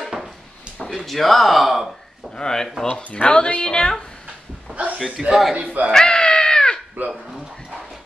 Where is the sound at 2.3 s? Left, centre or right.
Centre.